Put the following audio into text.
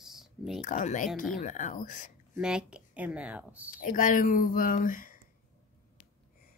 Called Mickey Mouse. Mickey Mouse. I gotta move.